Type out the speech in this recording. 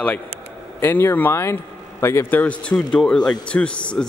Like in your mind, like if there was two doors, like two